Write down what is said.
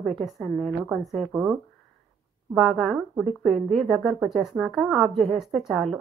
పెట్టేస్తాను నేను. కొంతసేపు బాగా ఉడికిపోయింది. దగ్గరకు వచ్చేసినాక ఆఫ్ చేసేస్తే చాలు.